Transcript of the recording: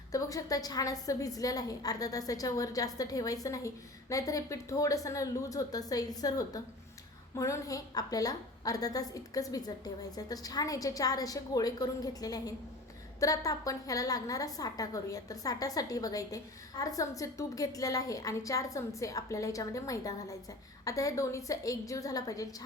तर बघू शकता छान असं भिजलेलं आहे. अर्धा तासाच्या वर जास्त ठेवायचं नाही, नाहीतर हे पीठ थोडंसं ना लूज होतं, सैलसर होतं, म्हणून हे आपल्याला अर्धा तास इतकंच भिजत ठेवायचं आहे. तर छान याचे 4 असे गोळे करून घेतलेले आहेत. तर आता आपण ह्याला लागणारा साठा करूया. तर साठासाठी बघा इथे 4 चमचे तूप घेतलेलं आहे आणि 4 चमचे आपल्याला ह्याच्यामध्ये मैदा घालायचा आहे. आता हे दोन्हीचं एक जीव झाला पाहिजे.